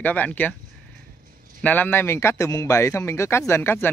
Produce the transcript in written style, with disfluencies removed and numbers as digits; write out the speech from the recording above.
Các bạn kia. Là năm nay mình cắt từ mùng 7 xong mình cứ cắt dần cắt dần.